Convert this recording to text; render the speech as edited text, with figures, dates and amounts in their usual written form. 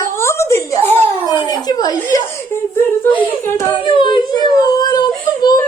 ആവുന്നില്ല. എനിക്ക് വയ്യ. എന്തൊരു എനിക്ക് വയ്യ. ഒന്നും.